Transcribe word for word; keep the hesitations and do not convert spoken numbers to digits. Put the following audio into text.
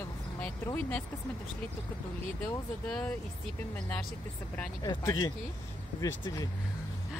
В метро и днеска сме дошли тук до Lidl, за да изсипеме нашите събрани Ето ги. Капачки. Вижте ги.